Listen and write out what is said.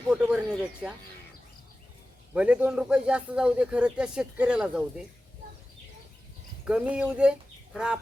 पोट भरण्यापेक्षा भले 2 रुपये जास्त जाऊ दे, खरं त्या शेतकऱ्याला जाऊ दे, कमी येऊ दे, खरं.